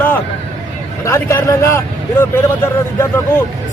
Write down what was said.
దాని కారణంగా ఈరోజు పేద మధ్యతరగతి విద్యార్థులకు.